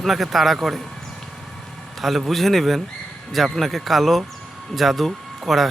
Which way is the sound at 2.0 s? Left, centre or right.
Centre.